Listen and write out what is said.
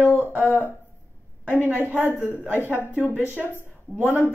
I mean, I have two bishops. One of